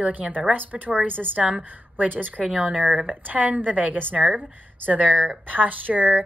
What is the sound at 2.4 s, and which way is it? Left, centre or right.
Speech, right.